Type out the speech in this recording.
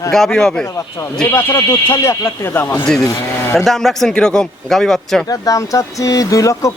গাভী হবে। বাচ্চা হবে। এই বাচ্চাটা দুধ ছাড়লে 1 লাখ টাকা দাম আছে। জি জি এর দাম রাখছেন কিরকম গাভী বাচ্চা? এটার দাম চাচ্ছি 2 লক্ষ।